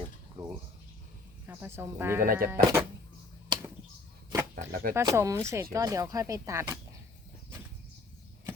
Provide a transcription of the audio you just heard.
ปลูก เอาผสมไป ตรงนี้ก็น่าจะตัด ตัดแล้วก็ ผสมเสร็จก็เดี๋ยวค่อยไปตัด